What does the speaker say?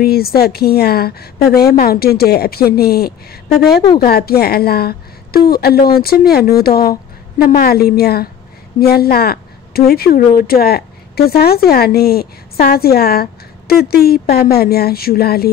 ဇက်ခင်းရာ ပပဲမောင်တင့်တယ်အဖြစ်နှင့် ပပဲဘူကပြန်အလာ သူအလွန်ချစ်မြတ်နိုးသော နှမလေးများ မြတ်လှဒွေးဖြူတို့အတွက် ကစားစရာနှင့်စားစရာ သစ်သီးပန်းမှန်များယူလာလေ။